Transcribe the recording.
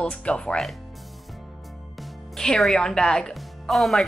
Go for it. Carry-on bag. Oh my